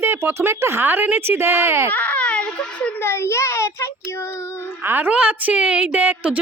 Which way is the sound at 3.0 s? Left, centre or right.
Left.